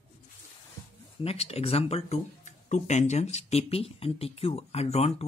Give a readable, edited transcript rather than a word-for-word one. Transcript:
Next, example 2. Two tangents TP and TQ are drawn to